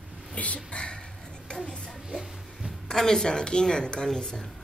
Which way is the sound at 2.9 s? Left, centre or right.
Centre.